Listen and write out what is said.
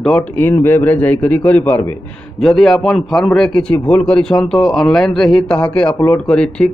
.in ୱେବରେ ଯାଇକରି କରିପାରବେ। ଯଦି ଆପଣ ଫର୍ମରେ କିଛି ଭୁଲ କରିଛନ୍, ତ ଅନଲାଇନରେ ହିଁ ତାହାକେ ଅପଲୋଡ କରି ଠିକ୍।